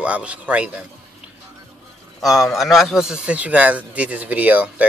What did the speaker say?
I was craving. I know I'm supposed to since you guys did this video.